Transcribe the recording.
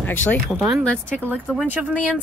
Actually, hold on. Let's take a look at the windshield from the inside.